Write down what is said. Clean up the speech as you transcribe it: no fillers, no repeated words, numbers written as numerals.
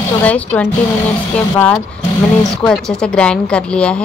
तो guys 20 minutes के बाद मैंने इसको अच्छे से ग्राइंड कर लिया है।